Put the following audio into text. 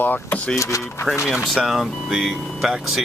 Lock, CD, premium sound, the back seat.